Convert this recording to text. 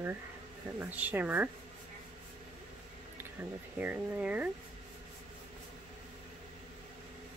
Put my shimmer kind of here and there.